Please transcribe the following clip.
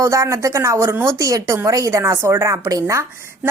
உதாரணத்துக்கு நான் ஒரு 108 முறை இதை நான் சொல்றேன் அப்படின்னா, இந்த